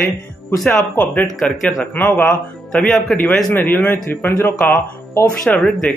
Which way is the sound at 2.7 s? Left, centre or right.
Centre.